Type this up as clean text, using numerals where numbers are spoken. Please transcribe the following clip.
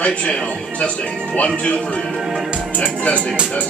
Right channel, testing, 1, 2, 3. Check, testing, testing.